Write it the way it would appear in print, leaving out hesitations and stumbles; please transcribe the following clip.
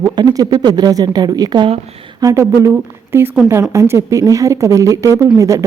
అని చెప్పి పెద్దరాజు అంటాడు. ఇక ఆ డబ్బులు తీసుకుంటాను అని చెప్పి నిహారిక వెళ్ళి టేబుల్ మీద